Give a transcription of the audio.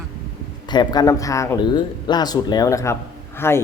แถบการนำทางหรือล่าสุดแล้วนะครับ ให้